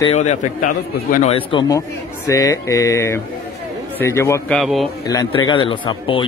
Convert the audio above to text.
De afectados, pues bueno, es como se llevó a cabo la entrega de los apoyos.